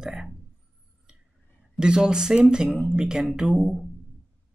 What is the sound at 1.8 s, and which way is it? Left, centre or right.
Speech, centre.